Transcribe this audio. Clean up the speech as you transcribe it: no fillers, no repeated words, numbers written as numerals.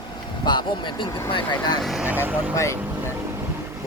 ป่าผมเป็นตึงจุดหมายปลายทางนะครับปลอดภัยนะ